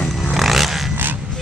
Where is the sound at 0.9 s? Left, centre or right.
Right.